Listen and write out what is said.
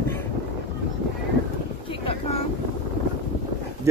Kick.com.